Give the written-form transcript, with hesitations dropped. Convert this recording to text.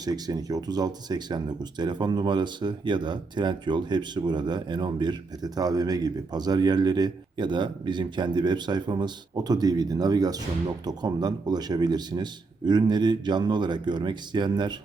82 36 89 telefon numarası ya da Trendyol, hepsi burada, N11, PTT AVM gibi pazar yerleri ya da bizim kendi web sayfamız otodvdnavigasyon.com'dan ulaşabilirsiniz. Ürünleri canlı olarak görmek isteyenler